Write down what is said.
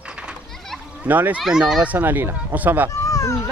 Non, laisse maintenant, on va s'en aller là. On s'en va. On y va.